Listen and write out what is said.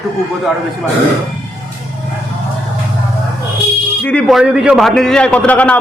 একটু কুক হতো আরও বেশি ভালো হতো। দিদি, পরে যদি কেউ ভাত নিতে চায় কত টাকা না?